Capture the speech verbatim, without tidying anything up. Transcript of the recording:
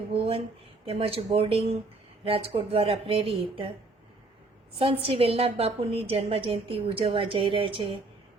ભુવન તેમજ બોર્ડિંગ રાજકોટ દ્વારા પ્રેરિત સંત શ્રી વેલનાથ બાપુની જન્મજયંતિ ઉજવવા જઈ રહી છે.